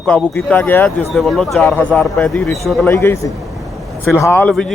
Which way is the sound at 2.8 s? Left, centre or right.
Left.